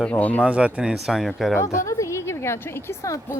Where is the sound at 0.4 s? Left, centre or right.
Centre.